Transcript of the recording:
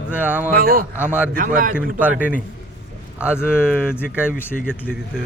आम आदमी पार्टीने आज जे काही विषय घेतले तिथं.